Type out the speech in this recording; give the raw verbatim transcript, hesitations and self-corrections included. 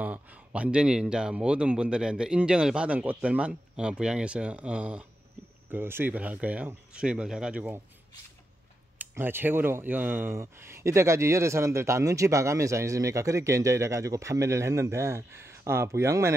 완전히 이제 모든 분들한테 인정을 받은 꽃들만 어, 부양해서 어, 그 수입을 할 거예요. 수입을 해가지고 아, 최고로 어, 이때까지 여러 사람들 다 눈치 봐가면서 아니습니까? 그렇게 이제 이래가지고 판매를 했는데 아, 부양만.